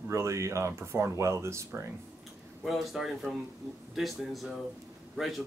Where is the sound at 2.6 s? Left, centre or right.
Centre.